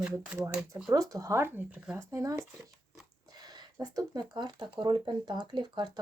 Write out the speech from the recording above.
Відбуваються. Просто гарний, прекрасний настрій. Наступна карта — Король Пентаклів, карта.